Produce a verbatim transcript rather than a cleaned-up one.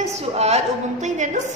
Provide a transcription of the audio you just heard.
سؤال ومنطينا نصف.